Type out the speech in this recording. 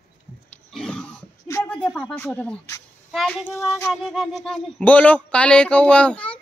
इधर को दे पापा फोटो बना। काले कौवा काले काले काले। बोलो काले कौवा।